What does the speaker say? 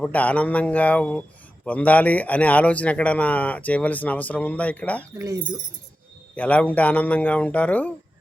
కాబట్టి ఆనందంగా పొందాలి అనే ఆలోచన ఎక్కడైనా చేయవలసిన అవసరం ఉందా ఇక్కడ? లేదు. ఎలా ఉంటే ఆనందంగా ఉంటారు?